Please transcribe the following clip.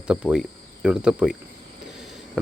പോയി, ഇവിടുത്തെ പോയി.